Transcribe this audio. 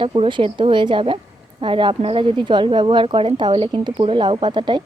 পুরো সেদ্ধ হয়ে যাবে। আর আপনারা যদি জল ব্যবহার করেন তাহলে কিন্তু পুরো লাউ পাতাটাই।